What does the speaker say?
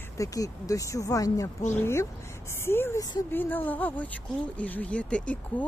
Такий дощування полив, сіли собі на лавочку і жуєте і.